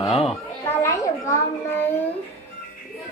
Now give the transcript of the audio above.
Ba lấy giùm con đi.